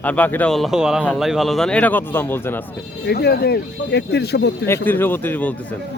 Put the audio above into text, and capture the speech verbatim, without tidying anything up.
আর বাকিটা আল্লাহ আলাম, আল্লাহ ভালো জানে। এটা কত দাম বলছেন আজকে? এটা একত্রিশশো বত্রিশ। একত্রিশশো বত্রিশ বলতেছেন।